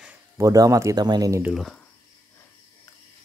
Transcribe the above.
Bodoh amat, kita main ini dulu.